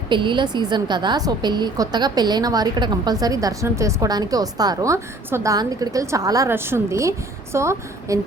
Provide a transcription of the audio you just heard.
పెళ్ళిళ్ళ సీజన్ కదా, సో కొత్తగా పెళ్ళైన వారు ఇక్కడ కంపల్సరీ దర్శనం చేసుకోవడానికి వస్తారు. సో దాని ఇక్కడికి వెళ్ళి చాలా రష్ ఉంది. సో ఎంత.